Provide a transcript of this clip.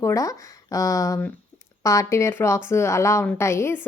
కూడా party wear frocks అలా ఉంటాయి.